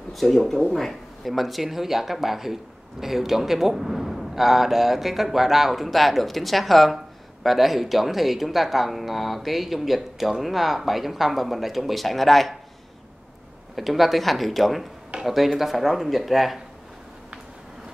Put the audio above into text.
Sử dụng cái bút này. Thì mình xin hướng dẫn các bạn hiệu chuẩn cái bút để cái kết quả đo của chúng ta được chính xác hơn. Và để hiệu chuẩn thì chúng ta cần cái dung dịch chuẩn 7.0 và mình đã chuẩn bị sẵn ở đây. Và chúng ta tiến hành hiệu chuẩn. Đầu tiên chúng ta phải rót dung dịch ra.